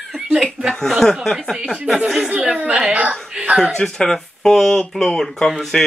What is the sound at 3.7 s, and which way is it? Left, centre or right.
Speech, centre.